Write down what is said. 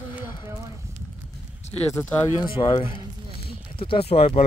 Sí, esto está bien suave. Esto está suave para